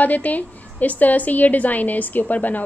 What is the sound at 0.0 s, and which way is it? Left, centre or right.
A woman's voice, left.